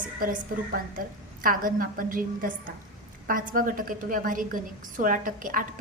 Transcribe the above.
परस्पर रूपांतर, कागद मापन, रिंग, दस्ता. पाचवा घटक येतो व्यावहारिक गणित, 16% 8.